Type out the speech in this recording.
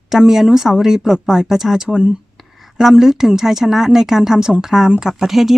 จะมีอนุสาวรีย์ปลดปล่อยประชาชน รำลึกถึงชัยชนะในการทำสงครามกับประเทศญี่